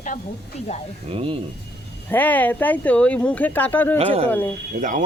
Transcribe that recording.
ভর্তি গায়ে। হ্যাঁ, তাই তো, ওই মুখে কাটা রয়েছে তো অনেক। এটা আমার।